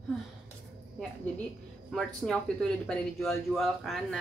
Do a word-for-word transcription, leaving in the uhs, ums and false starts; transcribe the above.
Ya, jadi merchnya waktu itu udah pada dijual-jual kan. Nah.